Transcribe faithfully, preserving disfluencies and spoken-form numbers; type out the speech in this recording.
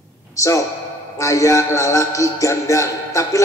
Sok aya lalaki gandang tapi.